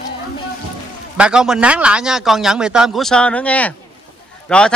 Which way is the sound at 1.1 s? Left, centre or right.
Centre.